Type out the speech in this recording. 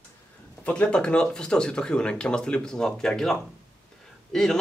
För att lättare kunna förstå situationen kan man ställa upp ett sånt här diagram. I den